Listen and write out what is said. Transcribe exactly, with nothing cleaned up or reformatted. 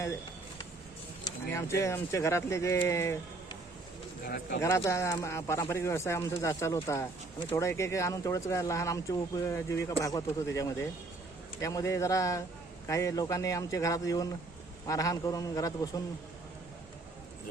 आणि आमचे आमच्या घरातले जे घरात आम- पारंपरिक व्यवसाय आमचा जास्त चालू होता. आम्ही थोडं एक एक आणून थोडंच लहान आमची उपजीविका भागवत होतो त्याच्यामध्ये. त्यामध्ये जरा काही लोकांनी आमच्या घरात येऊन मारहाण करून घरात बसून.